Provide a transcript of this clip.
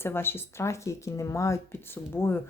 Це ваші страхи, які не мають під собою.